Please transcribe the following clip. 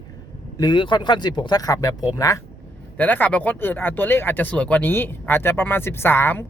หรือค่อนๆ16 ถ้าขับแบบผมนะ แต่ถ้าขับแบบคนอื่นตัวเลขอาจจะสวยกว่านี้ อาจจะประมาณ 13